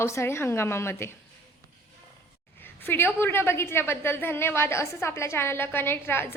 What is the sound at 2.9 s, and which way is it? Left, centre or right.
A woman's voice, left.